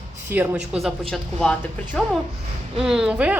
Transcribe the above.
Фірмочку започаткувати. Причому ви